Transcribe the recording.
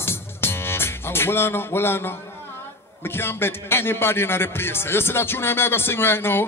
Oh, hold on, hold on. I can't bet anybody in the place. You see that tune I'm going to sing right now?